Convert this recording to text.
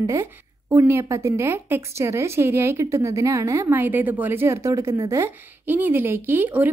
ഉണ്ണിയപ്പത്തിന്റെ texture ശരിയായി കിട്ടുന്നതിനാണ് മൈദ ഇതുപോലെ ചേർത്ത് കൊടുക്കുന്നത്. ഇനി ഇതിലേക്ക് ഒരു